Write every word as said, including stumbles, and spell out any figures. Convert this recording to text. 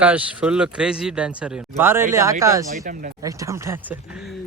Akash full crazy dancer. ಬಾರ ಇಲ್ಲಿ Akash, item dancer.